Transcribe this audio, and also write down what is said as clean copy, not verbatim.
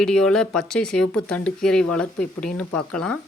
வீடியோவில் பச்சை சிவப்பு தண்டுக்கீரை வளர்ப்பு எப்படின்னு பார்க்கலாம்.